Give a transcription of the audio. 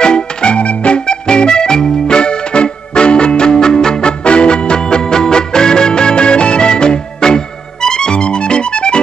(no speech)